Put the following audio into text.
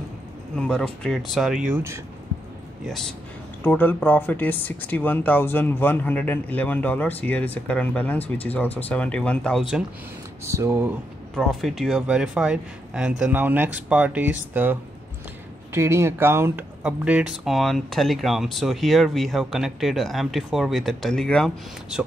Number of trades are huge. Yes, total profit is $61,111. Here is the current balance, which is also 71,000. So profit you have verified. And the now next part is the trading account updates on Telegram. So here we have connected MT4 with the Telegram. So